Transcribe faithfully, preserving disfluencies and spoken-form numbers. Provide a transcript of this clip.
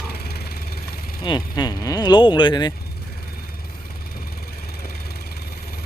อือหือโล่งเลยทีนี้